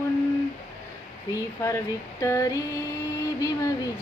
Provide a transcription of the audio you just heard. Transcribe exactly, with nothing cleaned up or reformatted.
V for victory, Bhim.